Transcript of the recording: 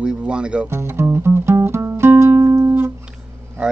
We would want to go. All right.